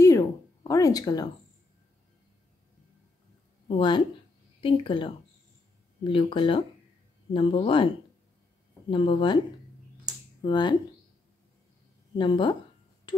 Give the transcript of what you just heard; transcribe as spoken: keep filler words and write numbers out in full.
Zero, orange color. one, pink color. Blue color, number one, number one, one, number two.